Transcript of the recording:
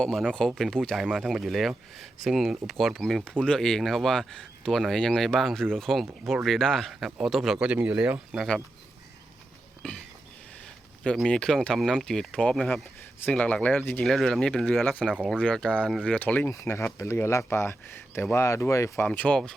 มาเนาะเขาเป็นผู้จ่ายมาทั้งหมดอยู่แล้ว ซึ่งอุปกรณ์ผมเป็นผู้เลือกเองนะครับว่าตัวไหนยังไงบ้างเรือข้องพวกเรดาร์นะครับ autopilot ก็จะมีอยู่แล้วนะครับ มีเครื่องทำน้ำจืดพร้อมนะครับ ซึ่งหลักๆ แล้วจริงๆ แล้วเรือลำนี้เป็นเรือลักษณะของเรือการเรือ trolling นะครับเป็นเรือลากปลา แต่ว่าด้วยความชอบ